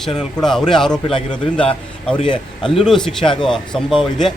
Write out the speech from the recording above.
ಕೂಡ ಅವರೇ ಆರೋಪಿಗಳಾಗಿರೋದ್ರಿಂದ ಅವರಿಗೆ ಅಲ್ಲಿಯೂ ಶಿಕ್ಷೆ ಆಗೋ ಸಂಭವ ಇದೆ.